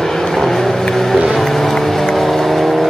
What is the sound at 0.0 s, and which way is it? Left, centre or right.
Vehicle, centre.